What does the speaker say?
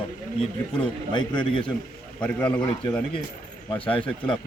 ఈ డ్రిప్పులు, micro irrigation పరికరాలను కూడా ఇచ్చేదానికి మా శాయశక్తుల.